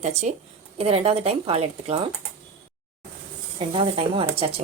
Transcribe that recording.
எடுத்தாச்சு. இதை ரெண்டாவது டைம் பால் எடுத்துக்கலாம். ரெண்டாவது டைமும் அரைச்சாச்சு.